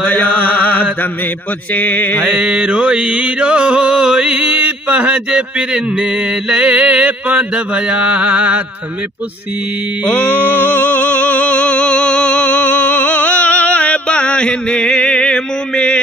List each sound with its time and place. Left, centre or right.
0.1 s chant: left
1.7 s mantra: left
2.2 s mantra: centre
10.0 s music: left